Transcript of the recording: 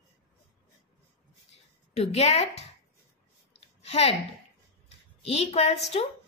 To get head equals to